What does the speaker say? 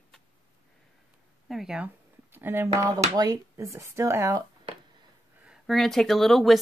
There we go. And then while the white is still out, we're going to take the little